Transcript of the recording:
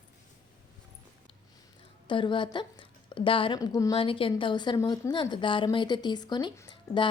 తరువాత దారం గుమ్మానికి ఎంత అవసరం అవుతుందో అంత దారం అయితే తీసుకొని.